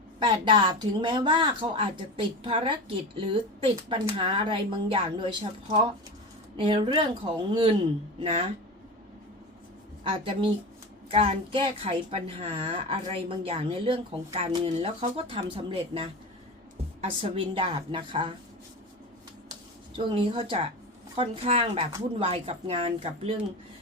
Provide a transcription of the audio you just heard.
แปดดาบถึงแม้ว่าเขาอาจจะติดภารกิจหรือติดปัญหาอะไรบางอย่างโดยเฉพาะ ในเรื่องของเงินนะ อาจจะมีการแก้ไขปัญหาอะไรบางอย่างในเรื่องของการเงิน แล้วเขาก็ทำสำเร็จนะ อัศวินดาบนะคะ ช่วงนี้เขาจะค่อนข้างแบบวุ่นวายกับงานกับเรื่อง